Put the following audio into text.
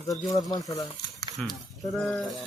तर जीवनात माणसाला तर.